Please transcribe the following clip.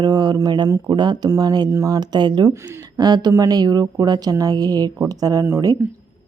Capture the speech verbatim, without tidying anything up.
ಅವ್ರ ಮೇಡಮ್ ಕೂಡ ತುಂಬಾ ಇದು ಮಾಡ್ತಾಯಿದ್ರು. ತುಂಬಾ ಇವರು ಕೂಡ ಚೆನ್ನಾಗಿ ಹೇಳ್ಕೊಡ್ತಾರೆ ನೋಡಿ.